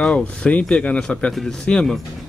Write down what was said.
Sem pegar nessa peça de cima.